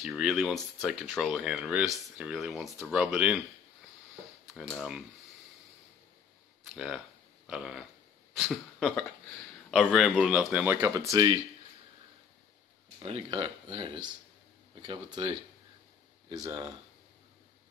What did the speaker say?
He really wants to take control of hand and wrist. He really wants to rub it in. And yeah, I don't know. All right. I've rambled enough now. My cup of tea. Where'd it go? There it is. My cup of tea is